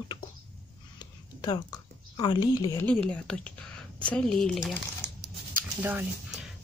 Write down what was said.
Так, а, лілія, лілія, точно. Це лілія. Далі.